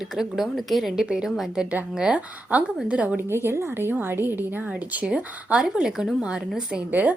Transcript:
இருக்கிற குடோனுக்கே ரெண்டு பேரும் வந்துடுறாங்க. அங்கே வந்து ரவுடிங்க எல்லாரையும் அடி அடினா அடிச்சு அறிவழகனும் மாறனும் சேர்ந்து.